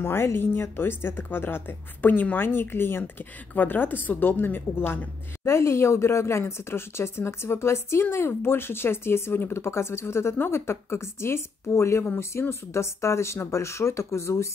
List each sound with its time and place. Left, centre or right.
0.0 s speech: left